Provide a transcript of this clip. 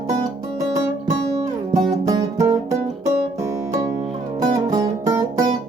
(no speech)